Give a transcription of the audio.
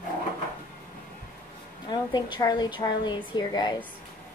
I don't think Charlie Charlie is here, guys.